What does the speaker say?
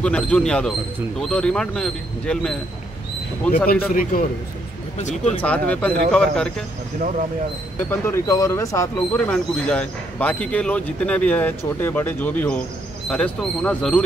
अर्जुन यादव तो रिमांड में अभी जेल में है। कौन सा लीडर? बिल्कुल 7 वेपन रिकवर करके, वेपन तो रिकवर हुए, 7 लोगों को रिमांड को भेजा है। बाकी के लोग जितने भी है, छोटे बड़े जो भी हो, अरेस्ट तो होना जरूरी।